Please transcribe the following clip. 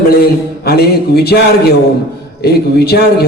मिळेल आणि एक विचार घेऊन.